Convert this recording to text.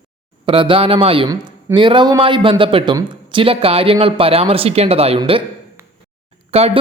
പ്രധാനമായും നിറവുമായി ബന്ധപ്പെട്ടും ചില കാര്യങ്ങൾ പരാമർശിക്കേണ്ടതായുണ്ട്. കടും.